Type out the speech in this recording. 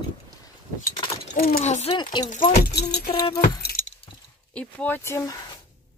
У магазин і в банк мені треба. І потім.